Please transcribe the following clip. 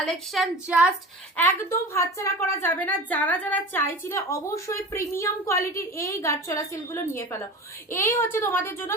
Collection just একদম হাতছাড়া করা যাবে না। যারা যারা চাইছিলে অবশ্যই প্রিমিয়াম কোয়ালিটির এই গাঁটছড়া সিল্কগুলো নিয়ে ফেলো। এই হচ্ছে তোমাদের জন্য।